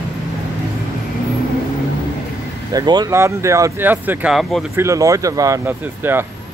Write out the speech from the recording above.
Der Goldladen, der als erster kam, wo so viele Leute waren, das ist der